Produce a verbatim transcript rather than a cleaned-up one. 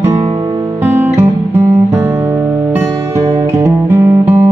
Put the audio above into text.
(no speech)